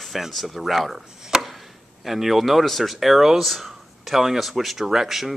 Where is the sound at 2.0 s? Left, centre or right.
Centre.